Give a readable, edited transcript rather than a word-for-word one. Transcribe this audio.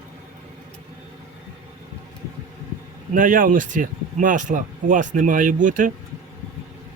Наявності масла у вас не має бути.